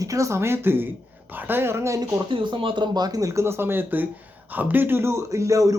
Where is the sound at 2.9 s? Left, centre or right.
Right.